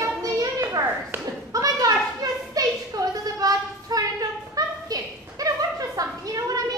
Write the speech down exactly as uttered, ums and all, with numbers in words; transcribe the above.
Of the universe. Oh my gosh, your stagecoach is about to turn into a pumpkin. Get a watch or something, you know what I mean?